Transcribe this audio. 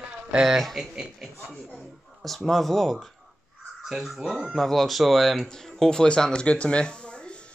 It's my vlog. Says vlog. My vlog, so hopefully Santa's good to me.